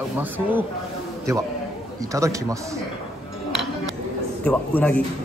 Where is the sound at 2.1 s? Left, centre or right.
Centre.